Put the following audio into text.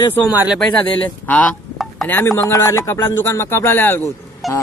सोमवारले पैसा दिले. हा. आणि आम्ही मंगळवारले कपडा दुकान मा कपडा लिहायला गो. हा.